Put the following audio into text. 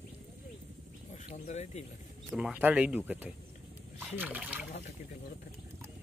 মাথাটাই ঢুকেতে। মাথা কেটে বড় থাকে।